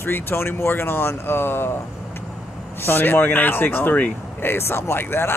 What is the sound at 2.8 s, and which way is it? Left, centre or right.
Speech, left.